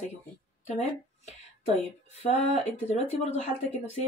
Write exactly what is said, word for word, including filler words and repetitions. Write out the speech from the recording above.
تمام. طيب فانت دلوقتي برضو حالتك النفسية.